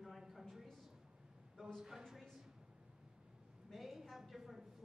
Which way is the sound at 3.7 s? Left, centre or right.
Centre.